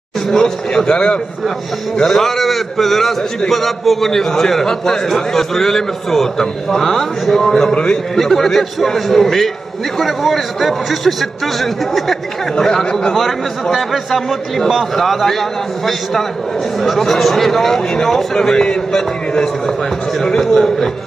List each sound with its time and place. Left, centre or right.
0.3 s a man's voice: centre
2.0 s a man's voice: centre
7.7 s a man's voice: left
8.2 s a man's voice: centre